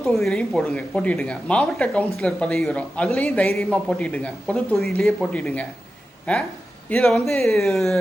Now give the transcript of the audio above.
தொகுதியிலையும் போடுங்க, போட்டியிடுங்க. மாவட்ட கவுன்சிலர் பதவி வரும், அதுலேயும் தைரியமாக போட்டியிடுங்க. பொது தொகுதியிலேயே போட்டியிடுங்க. இதில் வந்து.